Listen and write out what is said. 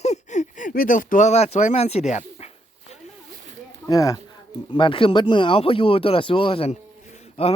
มีแต่ตัวว่าสวยมันสิแดด เออบ้านขึ้นเบิดมือเอาพออยู่ตัวละซัวซั่น